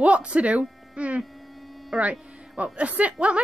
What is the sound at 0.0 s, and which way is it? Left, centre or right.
A woman's voice, right.